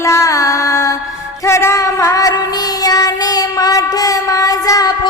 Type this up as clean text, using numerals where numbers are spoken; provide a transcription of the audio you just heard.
खडा मारुनी याने माठ माझा.